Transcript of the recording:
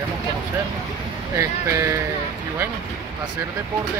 Conocernos. Y bueno, hacer deporte.